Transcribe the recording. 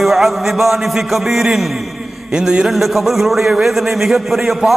யுஅத்திபானி ஃபி கபீரின், இந்த இரண்டு கபர்களுடைய வேதனை மிகப்பெரிய.